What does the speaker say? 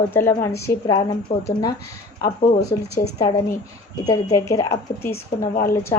అవతల మనిషి ప్రాణం పోతున్నా అప్పు వసూలు చేస్తాడని ఇతడి దగ్గర అప్పు తీసుకున్న వాళ్ళు.